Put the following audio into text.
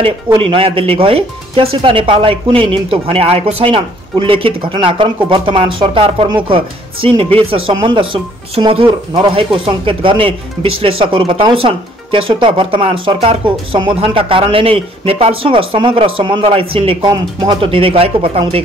ओली नयाँ दिल्ली गए, त्यसयता नेपाललाई कुनै निम्तो भने आएको छैन। उल्लेखित घटनाक्रमको वर्तमान सरकार प्रमुख चीनबीच सम्बन्ध सुमधुर नरहेको संकेत गर्ने विश्लेषकहरू बताउँछन्। त्यसो त वर्तमान सरकारको सम्बोधनका कारणले नै नेपालसँग समग्र सम्बन्धलाई चीनले कम महत्त्व दिँदै गएको बताउँदै।